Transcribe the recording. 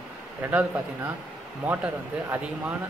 ரெண்டாவது பார்த்தீங்கன்னா மோட்டார் வந்து அதிகமான